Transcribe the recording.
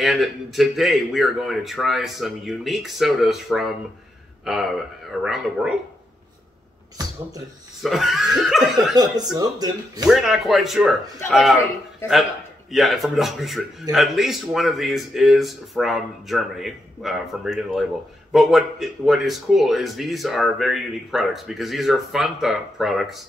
And today we are going to try some unique sodas from around the world. Something. So, Something. We're not quite sure. Dollar Tree. They're from Dollar Tree. Yeah, from Dollar Tree. Yeah. At least one of these is from Germany, from reading the label. But what is cool is these are very unique products because these are Fanta products.